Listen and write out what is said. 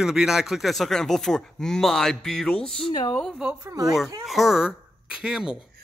The B and I click that sucker and vote for my Beetles. No, vote for my or camel. Her camel.